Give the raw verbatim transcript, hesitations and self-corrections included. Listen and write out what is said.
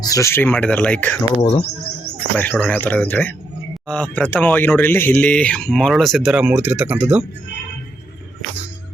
ಸೃಷ್ಟಿ ಮಾಡಿದ್ದಾರೆ. ಲೈಕ್ ನೋಡ್ಬೋದು. ಬರ್ರಿ, ನೋಡೋಣ ಯಾವ ಥರ ಇದೆ ಅಂತೇಳಿ. ಆ, ಪ್ರಥಮವಾಗಿ ನೋಡ್ರಿ, ಇಲ್ಲಿ ಇಲ್ಲಿ ಮರುಳ ಸಿದ್ಧರ ಮೂರ್ತಿ ಇರ್ತಕ್ಕಂಥದ್ದು.